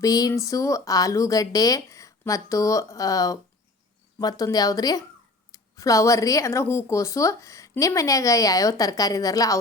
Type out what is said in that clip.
Beans, ಆಲೂಗಡ್ಡೆ ಮತ್ತು ಮತ್ತೊಂದು ಯಾವ್ದು ರೀ, ಫ್ಲವರ್ ರೀ, ಅಂದ್ರೆ ಹೂಕೋಸು. ನಿಮ್ಮ ಮನ್ಯಾಗ ಯಾವ್ಯಾವ ತರಕಾರಿ ಇದಾರಲ್ಲ.